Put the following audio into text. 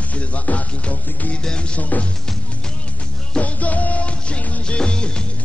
Silver Akin come to give them some. Don't go changing.